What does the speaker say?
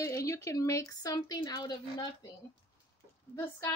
And you can make something out of nothing. The sky.